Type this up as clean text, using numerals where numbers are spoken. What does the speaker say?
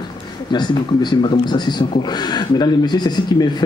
Merci beaucoup, M. Makamoussa Sissoko. Mesdames et messieurs, c'est ce qui me fait.